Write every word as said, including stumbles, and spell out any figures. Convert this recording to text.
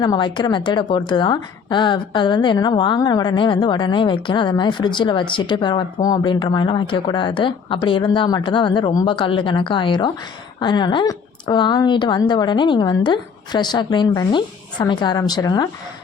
நம்ம வைக்கிற மெத்தடை பொறுத்து தான். அது வந்து என்னென்னா, வாங்கின உடனே வந்து உடனே வைக்கணும். அதே மாதிரி ஃப்ரிட்ஜில் வச்சுட்டு பிறகு வைப்போம் அப்படின்ற மாதிரிலாம் வைக்கக்கூடாது. அப்படி இருந்தால் மட்டும்தான் வந்து ரொம்ப கல் கணக்காக ஆயிரும். அதனால் வாங்கிட்டு வந்த உடனே நீங்கள் வந்து ஃப்ரெஷ்ஷாக க்ளீன் பண்ணி சமைக்க ஆரம்பிச்சிடுங்க.